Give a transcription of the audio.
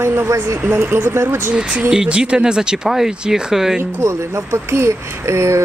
Маю на увазі новонароджені цієї весни. І діти не зачіпають їх. Ніколи. Навпаки,